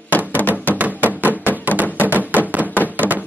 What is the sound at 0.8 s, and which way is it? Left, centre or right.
Music, right.